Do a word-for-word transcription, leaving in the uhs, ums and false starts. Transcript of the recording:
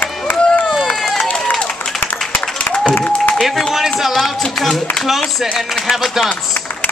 Everyone is allowed to come closer and have a dance.